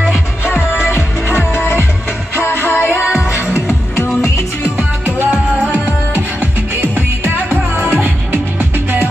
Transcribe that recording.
High, high, high, higher. No need to buckle up. If we got caught.